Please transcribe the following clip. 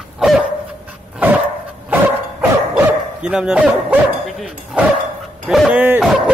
কি নাম জানো? পেটে।